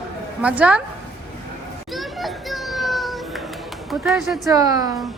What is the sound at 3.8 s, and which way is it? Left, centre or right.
A woman's voice, centre.